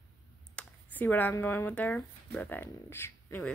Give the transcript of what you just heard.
See what I'm going with there? Revenge. Anyways.